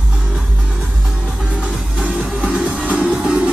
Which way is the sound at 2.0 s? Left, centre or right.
Right.